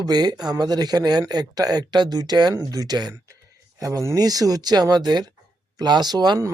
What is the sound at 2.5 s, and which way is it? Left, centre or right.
Speech, right.